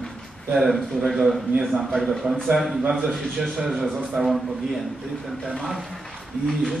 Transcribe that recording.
Teren, którego nie znam tak do końca i bardzo się cieszę, że został on podjęty, ten temat, i życzę.